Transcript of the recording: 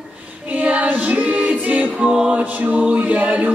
Я жити хочу, я.